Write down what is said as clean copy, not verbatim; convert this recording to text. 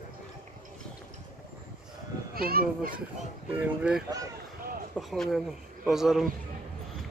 Bu növbəti BMW. Baxın, yəni bazarın.